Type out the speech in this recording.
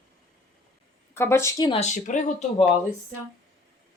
Кабачки наші приготувалися.